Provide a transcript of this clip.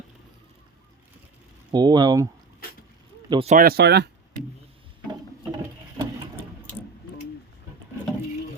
โอ้ครับผม เดี๋ยวซอยนะซอยนะ